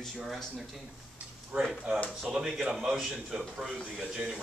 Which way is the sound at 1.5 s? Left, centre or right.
Centre.